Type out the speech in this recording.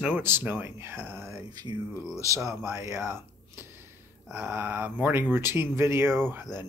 Snow, it's snowing. If you saw my morning routine video, then